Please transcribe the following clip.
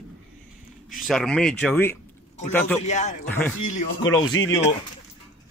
Si armeggia qui. Con l'ausilio. Con l'ausilio.